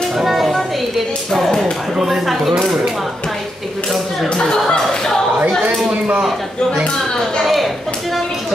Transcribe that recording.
ぐらいまで入れると、もうプロレベル。先の方が入ってくる。大体もう今電気とか。で、こちらに。